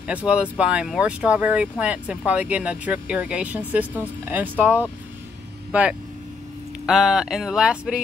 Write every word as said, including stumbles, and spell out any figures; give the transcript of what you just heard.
as well as buying more strawberry plants and probably getting a drip irrigation system installed. But uh, in the last video,